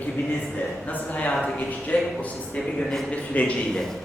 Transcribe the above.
Ekibinizle nasıl hayata geçecek o sistemi yönetme süreciyle.